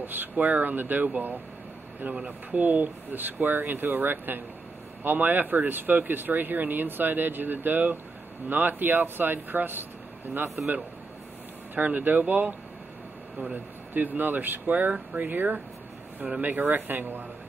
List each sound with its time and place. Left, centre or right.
0.0 s speech: right
11.7 s speech: right
13.9 s speech: right
15.1 s speech: right
16.2 s speech: right